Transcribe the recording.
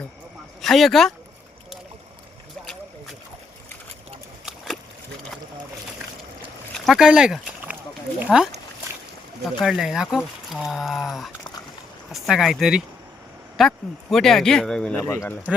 हाय का? पकडलाय का? हा, पकडलाय. दाखव. हा, असा काहीतरी टाक गोट्या घे. रवीना बघायला.